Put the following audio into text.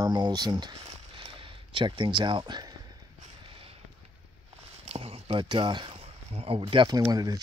Thermals and check things out. But I definitely wanted to